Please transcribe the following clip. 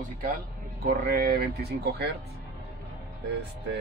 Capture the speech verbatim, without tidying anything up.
Musical, corre veinticinco hertz. Este.